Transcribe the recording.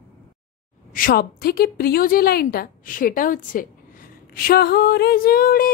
সব থেকে প্রিয় যে লাইনটা সেটা হচ্ছে, শহর জুড়ে।